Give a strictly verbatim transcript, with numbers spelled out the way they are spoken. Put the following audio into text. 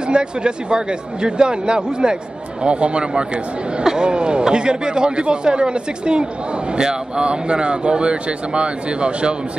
Next for Jessie Vargas? You're done. Now, who's next? I want Juan Manuel Marquez. Oh. He's going to be at the Home Depot Center on the sixteenth. Yeah, I'm, I'm gonna go over there, chase him out, and see if I'll shove him. See.